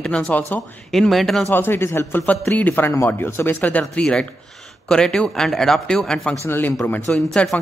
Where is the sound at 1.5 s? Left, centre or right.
Left.